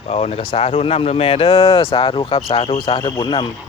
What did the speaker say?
เอานี่ก็สาธุนำเด้อแม่เด้อ สาธุครับ สาธุ สาธุบุญนำ